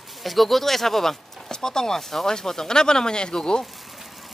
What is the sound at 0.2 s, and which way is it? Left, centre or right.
Speech, centre.